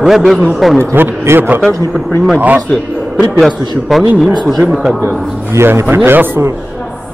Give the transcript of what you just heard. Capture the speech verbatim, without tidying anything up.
Вы обязаны выполнять вот это. А также не предпринимать а... действия, препятствующие выполнению им служебных обязанностей. Я не Понятно? Препятствую.